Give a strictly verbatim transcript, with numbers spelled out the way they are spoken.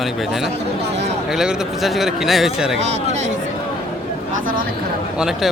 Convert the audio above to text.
অনেক ভাই, তাই না? এগুলো করে তো পঁচাশি করে কিনাই হয়েছে আর আগে। বাজার অনেক খারাপ। অনেকটা।